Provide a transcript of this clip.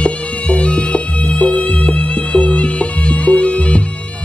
(no speech)